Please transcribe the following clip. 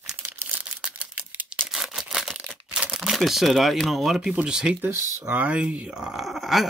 Like I said, you know, a lot of people just hate this. I